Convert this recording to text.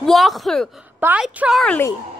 Walkthrough by Charlie.